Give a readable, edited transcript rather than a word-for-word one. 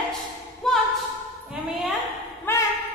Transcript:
Watch. M-A-N, man.